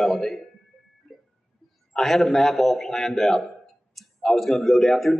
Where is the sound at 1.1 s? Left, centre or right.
Centre.